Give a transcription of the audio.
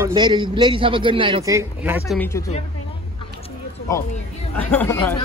Later, you ladies have a good night, okay? Nice to meet you too. Oh.